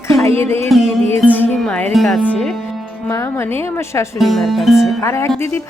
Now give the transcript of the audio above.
খাইয়ে দিয়ে দিয়ে দিয়েছি মায়ের কাছে, মা মানে আমার শাশুড়ি মার কাছে। আর এক দিদি।